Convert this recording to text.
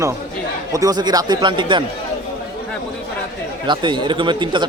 প্রতি বছর কি রাতেই প্লান্টিক দেন? হ্যাঁ, প্রতি বছর রাতে। রাতেই এরকমের 3টা।